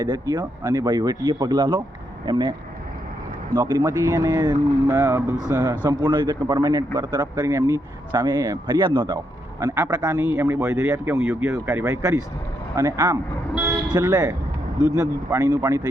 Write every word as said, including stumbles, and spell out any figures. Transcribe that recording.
કાયદાકીય અને વહીવટીય પગલાં લો, એમને નોકરીમાંથી અને સંપૂર્ણ રીતે પરમેનન્ટ બરતરફ કરીને એમની સામે ફરિયાદ નોંધાવો. અને આ પ્રકારની એમણે બાંયધરી આપી કે હું યોગ્ય કાર્યવાહી કરીશ. અને આમ છેલ્લે દૂધને દૂધ, પાણીનું પાણી થઈ.